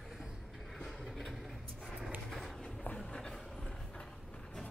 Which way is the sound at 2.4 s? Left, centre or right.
Centre.